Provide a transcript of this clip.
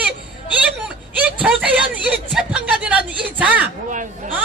이 조재현 이 재판관이라는 이 자.